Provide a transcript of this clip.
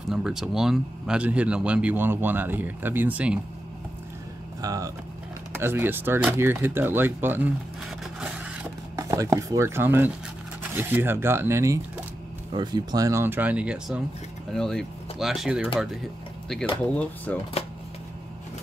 Number to 1. Imagine hitting a Wemby 1 of 1 out of here. That'd be insane. As we get started here, hit that like button. Like before, comment if you have gotten any, or if you plan on trying to get some. I know last year they were hard to hit to get a hold of, so.